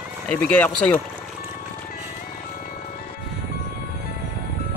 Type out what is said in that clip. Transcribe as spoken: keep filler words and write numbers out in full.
Ay bigay ako sa'yo.